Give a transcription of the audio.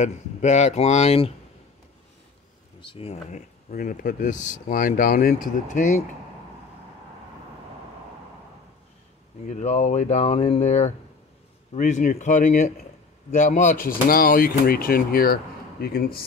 Back line. Let's see, all right. We're going to put this line down into the tank and get it all the way down in there. The reason you're cutting it that much is now you can reach in here, you can